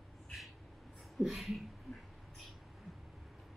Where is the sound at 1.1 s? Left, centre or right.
Centre.